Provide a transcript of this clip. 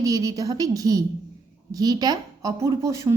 দিয়ে দিতে হবে ঘি। ঘিটা অপূর্ব।